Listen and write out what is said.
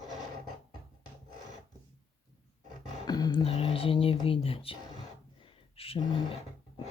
Na razie nie widać. Jeszcze mamy.